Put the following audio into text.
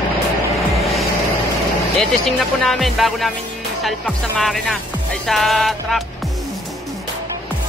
Testing na po namin bago namin salpak sa makina, ay sa truck.